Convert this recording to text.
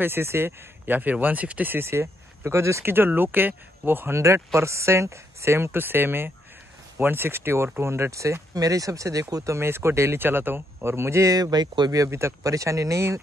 CC है या फिर 160 सीसी है, because उसकी जो लुक है वो 100% same to same है 160 और 200 से। मेरे हिसाब से देखूँ तो मैं इसको डेली चलाता हूँ और मुझे भाई कोई भी अभी तक परेशानी नहीं।